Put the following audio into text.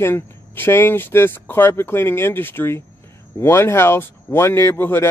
Can change this carpet cleaning industry one house, one neighborhood.